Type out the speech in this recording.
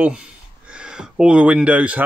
All the windows